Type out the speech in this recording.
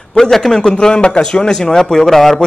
Pues ya que me encuentro en vacaciones y no había podido grabar.